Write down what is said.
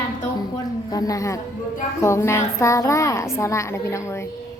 ความน่าฮักของนางซาร่า ซาร่านะพี่น้องเอ้ย.